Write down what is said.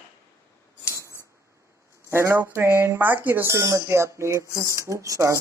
Hello friend, माँ की रसोईमध्ये आपले खूप खूप स्वागत.